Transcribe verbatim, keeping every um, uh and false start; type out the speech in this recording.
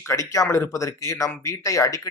கடிக்காமல் இருப்பதற்கு நம் வீட்டை அடிக்கடி.